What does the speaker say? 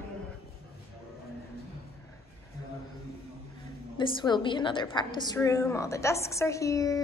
This will be another practice room. All the desks are here.